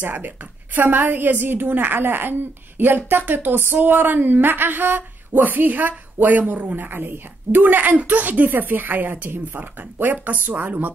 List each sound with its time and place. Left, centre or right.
0.0 s a woman's voice: right